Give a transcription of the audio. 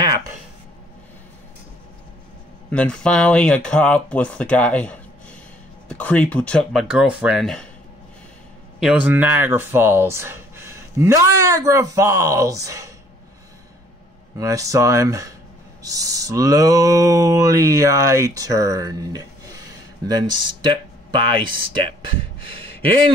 Map. And then finally I caught up with the guy, the creep who took my girlfriend. It was in Niagara Falls. Niagara Falls! When I saw him, slowly I turned. Then step by step, in